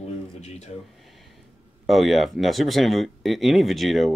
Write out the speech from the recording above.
Blue Vegito. Oh yeah, no, Super Saiyan, any Vegito.